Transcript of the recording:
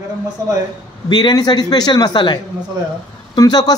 गरम मसाला आहे. बिर्याणीसाठी स्पेशल मसाला आहे. मसाला आहे हा. तुमचा.